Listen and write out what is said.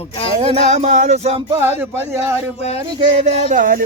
నామాలు సంపాదు 16 పేరుకే వేదాలు.